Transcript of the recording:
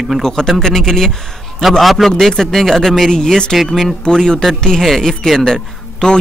को ख़त्म करने के लिए। अब आप लोग देख सकते हैं कि अगर मेरी ये स्टेटमेंट पूरी उतरती है इफ़ के अंदर, तो।